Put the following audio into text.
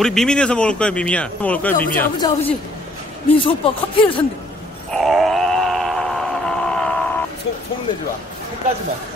우리 미민에서 먹을 거야, 미미야. 먹을 거야, 미미야. 아버지, 아버지. 민수 오빠 커피를 산대. 소문내지 마. 끝까지만.